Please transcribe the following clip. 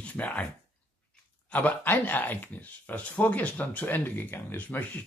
Mehr ein. Aber ein Ereignis, was vorgestern zu Ende gegangen ist, möchte ich